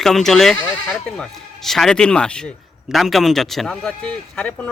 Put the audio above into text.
কেমন চলে? বয়স 3.5 মাস। 3.5 মাস। জি। দাম কেমন যাচ্ছেন? দাম যাচ্ছি 15.5।